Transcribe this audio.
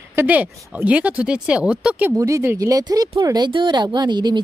근데 얘가 도대체 어떻게 물이 들길래 트리플 레드라고 하는 이름이